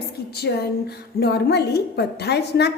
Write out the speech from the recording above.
Kitchen. Normally બધા જ ના.